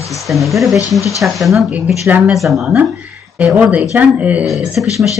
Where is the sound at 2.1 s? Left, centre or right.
Right.